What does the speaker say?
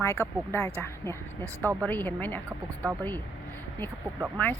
ไม้ก็ปลูกได้จ้ะเนี่ยสตรอเบอรี่เห็นไหมเนี่ยเขาปลูกสตรอเบอรี่ นี่เขาปลูกดอกไม้